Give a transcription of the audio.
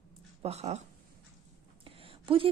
Baxaq. Bu tip.